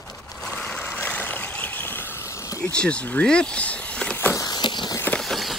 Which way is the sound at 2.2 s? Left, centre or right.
Left.